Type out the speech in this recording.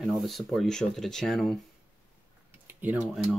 And all the support you show to the channel, you know, and.